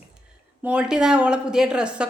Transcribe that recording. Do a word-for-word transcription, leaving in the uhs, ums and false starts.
മോൾട്ടി ഇതാ ഓളെ പുതിയ ഡ്രസ്സൊക്കെ.